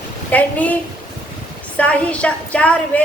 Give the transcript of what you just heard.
त्यांनी चार वेद.